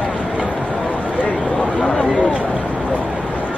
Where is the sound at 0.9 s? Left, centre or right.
Left.